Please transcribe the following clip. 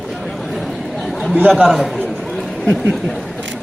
હું બીજા કારણે પૂછું છું.